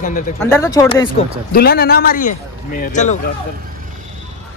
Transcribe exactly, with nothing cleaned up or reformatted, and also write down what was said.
अंदर तो छोड़ दें इसको, दुल्हन है ना हमारी ये। चलो।